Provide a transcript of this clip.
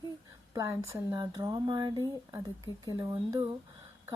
ಪ್ಲಾಂಟ್ಸನ್ನು draw ಮಾಡಿ ಅದಕ್ಕೆ ಕೆಲವೊಂದು.